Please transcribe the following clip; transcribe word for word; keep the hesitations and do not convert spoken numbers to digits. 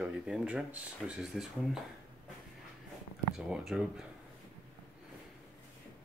Show you the entrance, which is this one. There's a wardrobe.